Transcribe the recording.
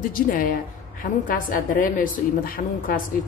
Dejinayaa xanuunkaas aad dareemayso iyo madax xanuunkaas iyo.